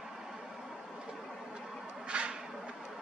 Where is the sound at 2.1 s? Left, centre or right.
Right.